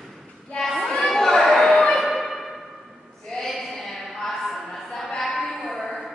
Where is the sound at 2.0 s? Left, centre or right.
Centre.